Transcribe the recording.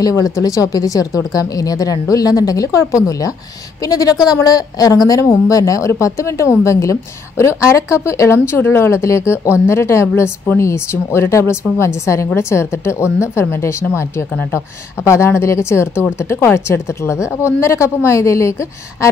വെളുത്തുള്ളി ചോപ്പ് ചെയ്ത് ചേർത്ത് കൊടുക്കാം. ഇനി അത് രണ്ടും ഇല്ലാന്നുണ്ടെങ്കിൽ കുഴപ്പമൊന്നുമില്ല. പിന്നെ ഇതിനൊക്കെ നമ്മൾ ഇറങ്ങുന്നതിന് മുമ്പ് തന്നെ ഒരു 10 മിനിറ്റ് മുമ്പെങ്കിലും ഒരു അര കപ്പ് ഇളം ചൂടുള്ള വെള്ളത്തിലേക്ക് 1.5 ടേബിൾ സ്പൂൺ ഈസ്റ്റും 1 ടേബിൾ സ്പൂൺ പഞ്ചസാരയും കൂടെ ചേർത്തിട്ട് ഒന്ന് ഫെർമെൻറ്റേഷന് മാറ്റി വെക്കണം കേട്ടോ. അപ്പോൾ അതാണ് ഇതിലേക്ക് ചേർത്ത് കൊടുത്തിട്ട് കുഴച്ചെടുത്തിട്ടുള്ളത്. അപ്പോൾ 1.5 കപ്പ് മൈദയിലേക്ക്